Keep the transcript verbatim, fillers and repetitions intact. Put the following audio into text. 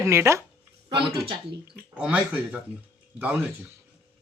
এটা টমেটো চাটনি। অমায়িক হয়েছে চাটনি, দারুণ হয়েছে।